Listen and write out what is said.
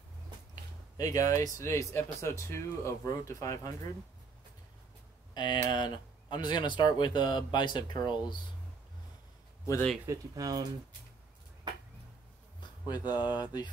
Hey guys, today's episode 2 of Road to 500, and I'm just gonna start with bicep curls with a 50 pound with the